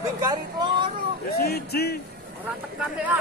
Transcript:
Gari loro. Ya siji. Ora tekan deh.